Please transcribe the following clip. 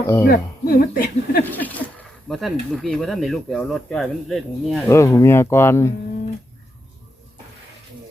เออ เลือดมือมันเต็ม บ่ท่านลูกพี่บ่ท่านได้ลูกไปเอารถจ้อยมันเลยถุงเมีย เออผู้เมียก่อน อืม